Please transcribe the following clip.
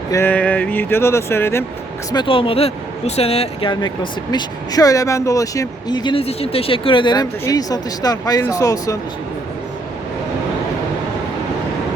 Videoda da söyledim. Kısmet olmadı. Bu sene gelmek nasipmiş. Şöyle ben dolaşayım. İlginiz için teşekkür ederim. İyi satışlar. Hayırlısı Sağ olun, olsun. Teşekkür ederim.